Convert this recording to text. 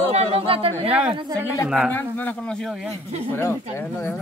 Mira, seguirle extrañando, no la has conocido bien. Sí, por eso.